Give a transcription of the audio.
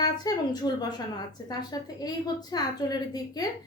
আছে এবং ঝুল বসানো আছে। তার সাথে এই হচ্ছে আঁচলের দিকে।